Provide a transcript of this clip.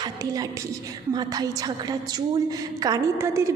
হাতে লাঠি, মাথায় ঝাঁকড়া চুল, কানে তাদের।